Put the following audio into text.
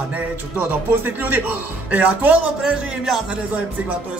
Neću to dopustit, ljudi. E, ako ovo preživim, ja se ne zovem Cigva, to je